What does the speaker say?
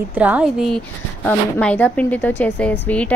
ఇది మైదా పిండితో చేసే స్వీట్.